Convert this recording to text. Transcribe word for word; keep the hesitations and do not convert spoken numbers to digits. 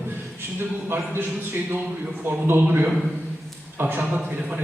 Şimdi bu arkadaşımız şeyi dolduruyor, formu dolduruyor. Akşamdan telefon.